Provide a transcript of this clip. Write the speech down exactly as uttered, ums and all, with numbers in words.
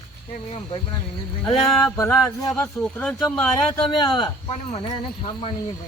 એ એમ ભાઈ પેલા વિનોદભાઈ. અલ્યા ભલા આદમી, આપણા છોકરાને ચમ માર્યા તમે હવે? પણ મને એને થાપ મારી છે ભાઈ.